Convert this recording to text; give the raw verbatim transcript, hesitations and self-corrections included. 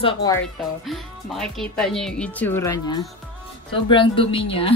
Sa kwarto, makikita niyo yung itsura niya. Sobrang dumi niya.